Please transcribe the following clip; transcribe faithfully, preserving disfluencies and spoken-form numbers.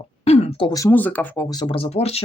В когось музика, в когось образотворче.